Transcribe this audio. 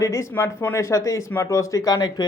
Already স্মার্টফোনের সাথে smart ওয়াচটি connect হয়ে।